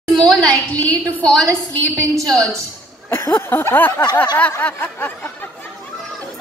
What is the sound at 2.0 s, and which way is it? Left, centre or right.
Speech, right.